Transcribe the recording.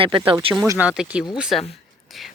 Питав, чи можна отакі вуса.